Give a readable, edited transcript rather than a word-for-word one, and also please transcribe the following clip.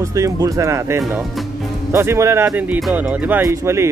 Gusto yung bulsa natin, no? So simulan natin dito, no? 'Di ba? Usually